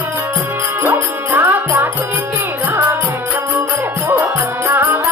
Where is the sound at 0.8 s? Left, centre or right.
Right.